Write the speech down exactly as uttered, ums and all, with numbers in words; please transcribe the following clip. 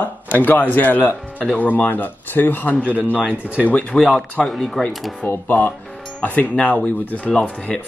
And guys, yeah, look, a little reminder, two hundred and ninety-two, which we are totally grateful for, but I think now we would just love to hit